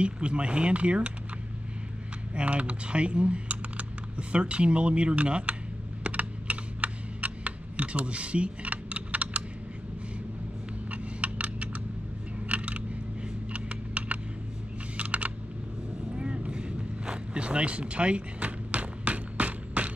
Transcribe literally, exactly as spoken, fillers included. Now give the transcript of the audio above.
With my hand here, and I will tighten the thirteen millimeter nut until the seat is nice and tight.